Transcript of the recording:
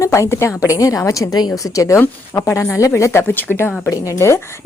பயந்துட்டேன் அப்படின்னு ராமச்சந்திரன் யோசிச்சதும் அப்பாடா நல்ல வேளை தப்பிச்சுக்கிட்டோம் அப்படின்னு.